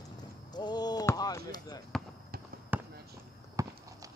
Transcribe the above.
Oh, how I missed that. Match.